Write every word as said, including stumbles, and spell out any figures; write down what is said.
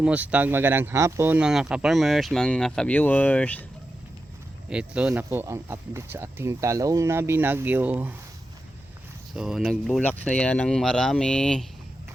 Kumusta, magandang hapon mga ka-farmers, mga ka-viewers. Ito na po ang update sa ating talong na binagyo. So nagbulak na yan ng marami.